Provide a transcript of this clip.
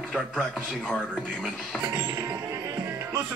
Start practicing harder, demon. Listen.